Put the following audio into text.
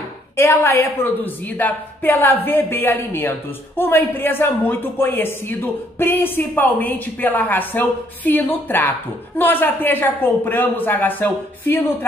Ela é produzida pela VB Alimentos, uma empresa muito conhecida principalmente pela ração Fino Trato. Nós até já compramos a ração Fino